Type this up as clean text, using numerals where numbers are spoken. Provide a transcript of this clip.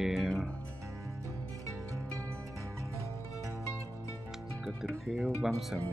Scattergeo, vamos a